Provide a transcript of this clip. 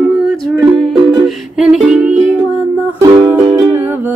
Wood's reign, and he won the heart of a